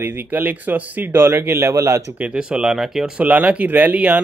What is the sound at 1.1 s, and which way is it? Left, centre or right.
Speech, right.